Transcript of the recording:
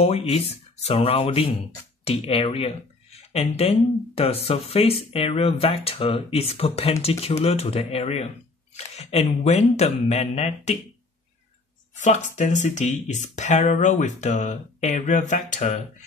Coil is surrounding the area, and then the surface area vector is perpendicular to the area. And when the magnetic flux density is parallel with the area vector,